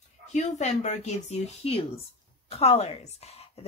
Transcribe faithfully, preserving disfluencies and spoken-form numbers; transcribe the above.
Huevember gives you hues, colors.